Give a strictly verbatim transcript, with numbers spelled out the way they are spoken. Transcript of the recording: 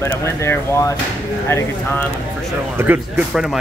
But I went there, watched, had a good time, and for sure want to race it. A good, good friend of mine.